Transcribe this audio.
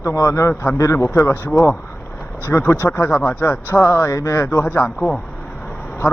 동안을 담배를 못 펴가지고 지금 도착하자마자 차 예매도 하지 않고 바로.